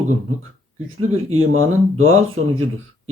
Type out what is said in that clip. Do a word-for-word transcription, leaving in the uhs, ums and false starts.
Olgunluk, güçlü bir imanın doğal sonucudur.